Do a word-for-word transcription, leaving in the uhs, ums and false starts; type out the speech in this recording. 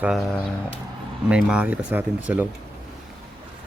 Baka may makakita sa atin sa loob.